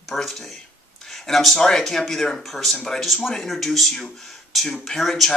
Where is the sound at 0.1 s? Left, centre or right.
Centre.